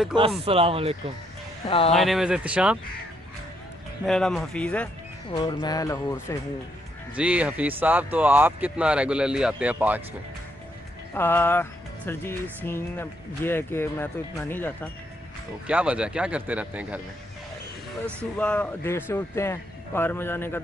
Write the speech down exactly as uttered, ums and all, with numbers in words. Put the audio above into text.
अस्सलाम वालेकुम। My name is Ehtesham. मेरा नाम हफीज़ है और मैं लाहौर से हूँ। जी हफीज़ साहब, तो आप कितना रेगुलरली आते हैं पार्क्स में? आ, सर जी सीन ये है कि मैं तो इतना नहीं जाता। तो क्या वजह, क्या करते रहते हैं घर में? बस सुबह देर से उठते हैं, पार्क में जाने का।